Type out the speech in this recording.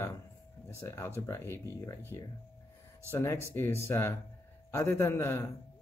It's algebra AB right here. So next is, other than the